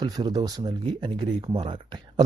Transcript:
ഫിർദൗസ് നൽകി അനുഗ്രഹിക്കുമാറാകട്ടെ.